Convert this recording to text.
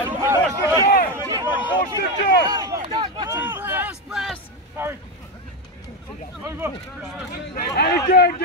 And again.